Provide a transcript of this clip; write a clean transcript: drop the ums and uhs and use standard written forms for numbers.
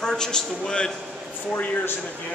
Purchased the wood 4 years in advance.